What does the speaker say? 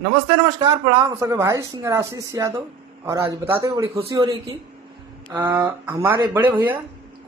नमस्ते, नमस्कार, प्रणाम सबके भाई सिंगर आशीष यादव। और आज बताते हुए बड़ी खुशी हो रही कि हमारे बड़े भैया।